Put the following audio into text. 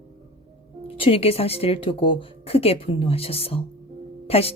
주님께서 당신들을 두고 크게 분노하셔서 당신.